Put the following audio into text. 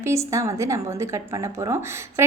Piece தான் வந்து நம்ம வந்து கட் பண்ண போகிறோம்.